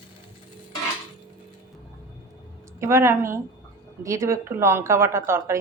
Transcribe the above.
এবার আমি দিয়ে দেবো একটু লঙ্কা বাটা তরকারি।